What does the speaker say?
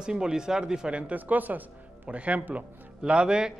Simbolizar diferentes cosas. Por ejemplo, la de